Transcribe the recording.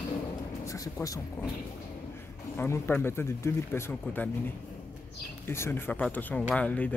Ça, c'est quoi son corps? On nous parle maintenant de 2000 personnes contaminées. Et si on ne fait pas attention, on va aller dans